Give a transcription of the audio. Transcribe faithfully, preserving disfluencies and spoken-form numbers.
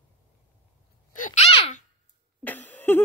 Ah!